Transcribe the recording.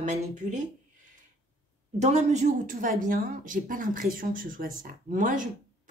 Manipuler. Dans la mesure où tout va bien, j'ai pas l'impression que ce soit ça. Moi, je